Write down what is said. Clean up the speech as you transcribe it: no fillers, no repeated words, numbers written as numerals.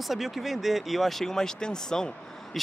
Sabia o que vender e eu achei uma extensão.